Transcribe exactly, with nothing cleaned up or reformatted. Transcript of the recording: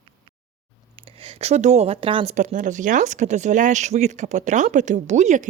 Чудова транспортна розв'язка дозволяє швидко потрапити в будь-який.